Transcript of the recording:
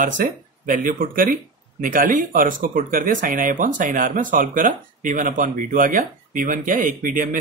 से value put करी, निकाली और उसको पुट कर दिया sine i upon sine r में, सॉल्व करा, V1 upon V2 आ गया। V1 क्या है, एक मीडियम में।